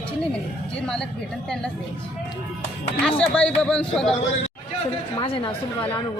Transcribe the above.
नाही म्हणे, जे मालक भेटन त्यांनाच द्यायची. आशाबाई बबन सोनार. माझे नाव सुलभा लहानू.